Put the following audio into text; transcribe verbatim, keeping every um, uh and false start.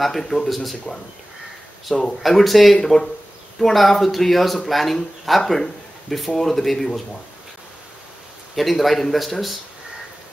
Map it to a business requirement. So I would say about two and a half to three years of planning happened before the baby was born. Getting the right investors.